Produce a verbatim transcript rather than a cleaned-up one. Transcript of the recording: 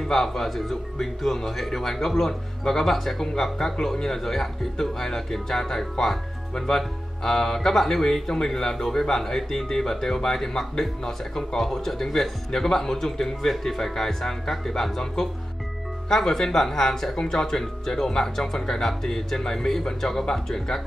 Vào và sử dụng bình thường ở hệ điều hành gốc luôn, và các bạn sẽ không gặp các lỗi như là giới hạn ký tự hay là kiểm tra tài khoản vân vân. À, các bạn lưu ý cho mình là đối với bản a tê và tê-mobile thì mặc định nó sẽ không có hỗ trợ tiếng Việt. Nếu các bạn muốn dùng tiếng Việt thì phải cài sang các cái bản ROM cúc. Khác với phiên bản Hàn sẽ không cho chuyển chế độ mạng trong phần cài đặt thì trên máy Mỹ vẫn cho các bạn chuyển các.